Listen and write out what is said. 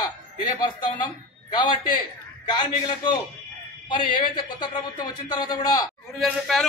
తెలియపరుస్తా ఉన్నాం. కాబట్టి కార్మికులకు మరి ఏవైతే కొత్త ప్రభుత్వం వచ్చిన తర్వాత కూడా 3,000 రూపాయలు.